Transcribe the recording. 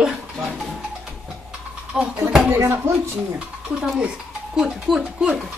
Ó, curta a música. Na pontinha. Curta a música. Curta, curta, curta.